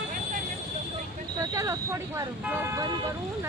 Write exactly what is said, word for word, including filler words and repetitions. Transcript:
તો ચલો, થોડીક વાર બ્લોગ બંધ કરું.